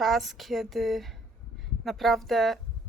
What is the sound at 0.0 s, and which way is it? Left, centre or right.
Speech, centre.